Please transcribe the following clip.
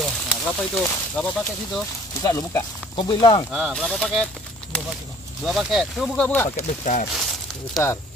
Nah, berapa itu? Berapa paket itu? Buka lu, buka. Kau bilang. Nah, berapa paket? Dua paket. Dua paket. Coba buka, buka. Paket besar. Besar.